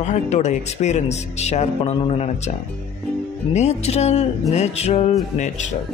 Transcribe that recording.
ப்ராடக்டோட experience share பண்ணணும்னு நினச்சேன். Natural, natural, natural.